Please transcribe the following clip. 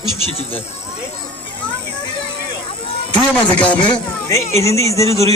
Bir şekilde. Duyamadık abi. Ve elinde izleri duruyor.